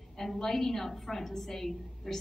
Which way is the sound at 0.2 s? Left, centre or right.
Centre.